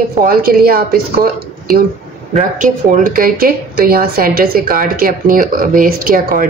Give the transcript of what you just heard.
Fall के लिए आप इसको यूँ रख के फोल्ड करके तो यहाँ सेंटर से काट के अपनी वेस्ट के अकॉर्डिंग।